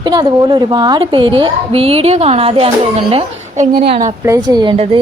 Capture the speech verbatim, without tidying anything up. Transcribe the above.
പിന്നെ അതുപോലെ ഒരുപാട് പേര് വീഡിയോ കാണാതെയാണെന്ന് തോന്നുന്നുണ്ട്, എങ്ങനെയാണ് അപ്ലൈ ചെയ്യേണ്ടത്.